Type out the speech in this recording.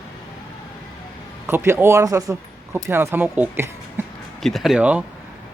커피, 오, 알았어, 알았어. 커피 하나 사 먹고 올게. 기다려.